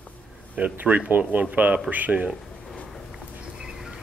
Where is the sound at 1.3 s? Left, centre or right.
Right.